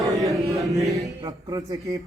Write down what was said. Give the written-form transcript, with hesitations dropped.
ప్రకృతికి.